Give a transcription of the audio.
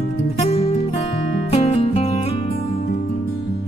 (no speech)